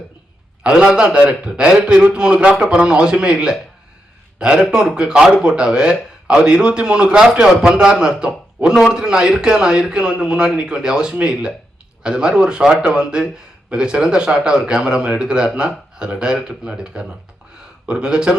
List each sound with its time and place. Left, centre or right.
0.6 s a man's voice: centre